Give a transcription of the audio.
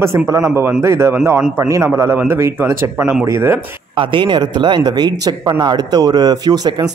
சிம்பிளாக நம்ம வந்து இதை வந்து ஆன் பண்ணி நம்மளால் வந்து வெயிட் வந்து செக் பண்ண முடியுது. அதே நேரத்தில் இந்த வெயிட் செக் பண்ண அடுத்த ஒரு ஃபியூ செகண்ட்ஸ்.